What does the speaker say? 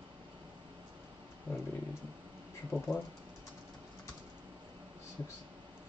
That'd be triple block. 6.